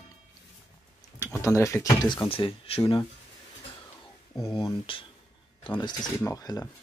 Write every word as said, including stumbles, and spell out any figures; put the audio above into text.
Und dann reflektiert das Ganze schöner und dann ist es eben auch heller.